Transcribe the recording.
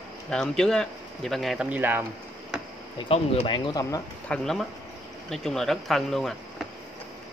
Là hôm trước á, thì ban ngày Tâm đi làm thì có một người bạn của Tâm đó, thân lắm á, nói chung là rất thân luôn à.